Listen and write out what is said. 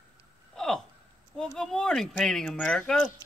Oh, well, good morning, Painting America.